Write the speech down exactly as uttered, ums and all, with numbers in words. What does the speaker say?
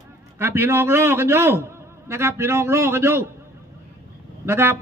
กับพี่น้องรอกันอยู่นะครับพี่น้องรอกันอยู่ นะครับ